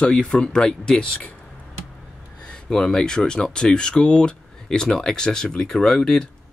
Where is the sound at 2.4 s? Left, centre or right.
Centre.